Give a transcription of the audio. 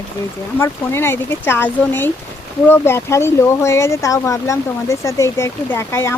যে আমার ফোনে না এদিকে চার্জও নেই, পুরো ব্যাটারি লো হয়ে গেছে, তাও ভাবলাম তোমাদের সাথে এটা একটু দেখাই।